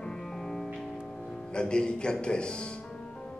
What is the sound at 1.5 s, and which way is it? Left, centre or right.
Speech, centre.